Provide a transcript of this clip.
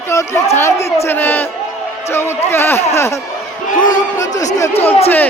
কাউকে ছাড় দিচ্ছে না। চমৎকার, খুব প্রচেষ্টা চলছে।